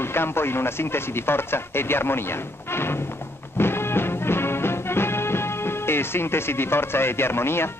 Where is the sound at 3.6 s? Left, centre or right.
Left.